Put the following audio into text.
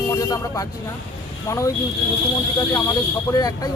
মর্যাদা আমরা পাচ্ছি না। মানবিক মুখ্যমন্ত্রীর কাছে আমাদের সকলের একটাই।